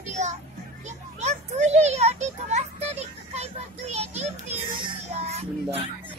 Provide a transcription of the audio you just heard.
ಉಂದ.